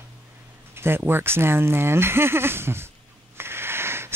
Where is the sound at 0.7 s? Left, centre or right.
Right.